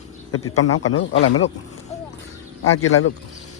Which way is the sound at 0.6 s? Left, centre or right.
Left.